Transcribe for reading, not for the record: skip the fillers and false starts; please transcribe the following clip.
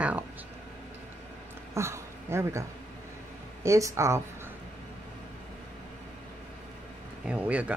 Out. Oh, there we go. It's off. And we're going.